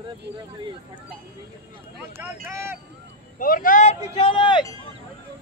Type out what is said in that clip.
Cover कर पीछे वाले।